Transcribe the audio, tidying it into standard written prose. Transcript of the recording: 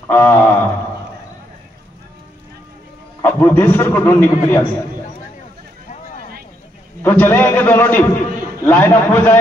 अब बुद्धेश्वर को ढूंढने के प्रयास तो चले आएंगे दोनों team line up हो जाए।